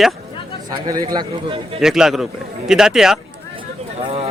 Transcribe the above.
सांगायला 1 लाख रुपये. 1 लाख रुपये. किती दाते हा?